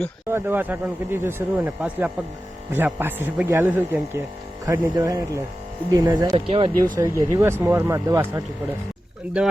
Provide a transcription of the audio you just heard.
દવા છાંટવાનું કરી દીધું શરૂ અને પાછલા પગ, પેલા પાછલા પગે હાલું છું, કેમ કે ખડની દવા છે એટલે ઉડી ન જાય. કેવા દિવસ આવી ગયા, રિવર્સ મોરમાં દવા છાંટવી પડે. દવા.